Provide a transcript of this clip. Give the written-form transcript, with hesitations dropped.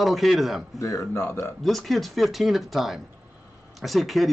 okay to them. They are not that. This kid's 15 at the time. I say kid,